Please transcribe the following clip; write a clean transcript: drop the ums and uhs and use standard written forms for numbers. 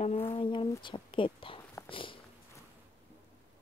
Ya me va a dañar mi chaqueta.